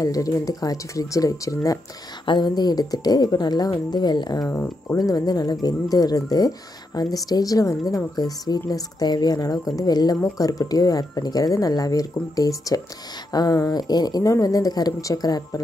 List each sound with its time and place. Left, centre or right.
0.0 s speech: left
2.2 s speech: left
4.5 s speech: left